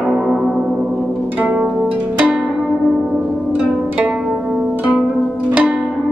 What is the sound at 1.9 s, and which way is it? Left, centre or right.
Pizzicato, right.